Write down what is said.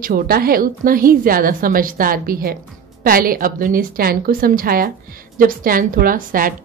छोटा है उतना ही ज़्यादा समझदार भी है। पहले अब्दू ने स्टैन को समझाया। जब स्टैन थोड़ा सैड।